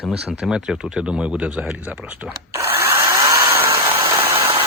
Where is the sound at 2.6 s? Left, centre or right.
Right.